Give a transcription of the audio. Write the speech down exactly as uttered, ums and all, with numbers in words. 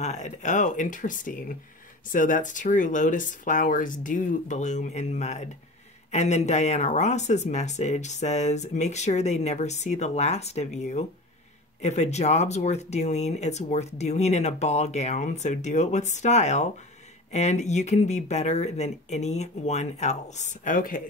Mud. Oh, interesting. So that's true. Lotus flowers do bloom in mud. And then Diana Ross's message says, make sure they never see the last of you. If a job's worth doing, it's worth doing in a ball gown. So do it with style, and you can be better than anyone else. Okay.